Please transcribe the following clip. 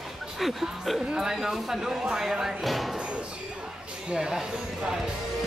อะไรน้องสะดุ้งไฟอะไร เหนื่อยปะ